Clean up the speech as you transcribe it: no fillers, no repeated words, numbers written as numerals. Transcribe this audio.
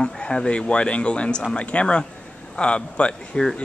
Have a wide angle lens on my camera, but here